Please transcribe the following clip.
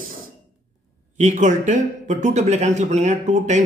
Equal to, இப்போ 2 table cancel பண்ணுங்க, 2 times.